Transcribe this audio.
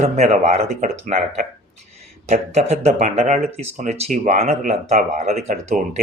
మీద వారధి కడుతున్నారట. పెద్ద పెద్ద బండరాళ్ళు తీసుకుని వచ్చి వానరులంతా వారధి కడుతూ ఉంటే.